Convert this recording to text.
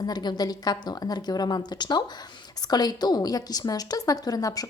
Energią delikatną, energią romantyczną. Z kolei tu jakiś mężczyzna, który na przykład